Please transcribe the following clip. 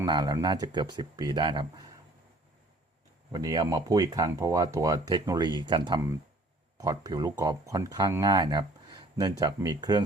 นานแล้วน่าจะเกือบ 10 ปีได้ครับ วันนี้เอามาพูดอีกครั้งเพราะว่าตัวเทคโนโลยีการทำ พอร์ตผิวลูกกอล์ฟค่อนข้างง่ายนะครับ เนื่องจากมีเครื่อง